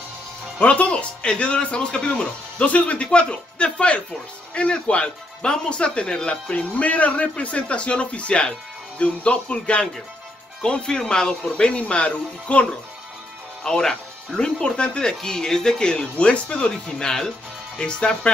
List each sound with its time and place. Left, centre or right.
0.6 s speech: left
6.5 s speech: left
13.7 s speech: centre